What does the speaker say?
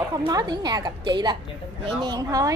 Không nói tiếng nào, gặp chị là nhẹ nhàng thôi.